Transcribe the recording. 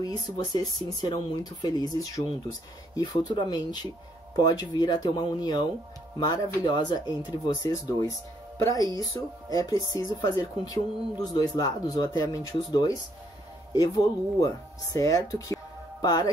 Isso, vocês sim serão muito felizes juntos e futuramente pode vir a ter uma união maravilhosa entre vocês dois. Para isso, é preciso fazer com que um dos dois lados, ou até mente os dois, evolua, certo? Que para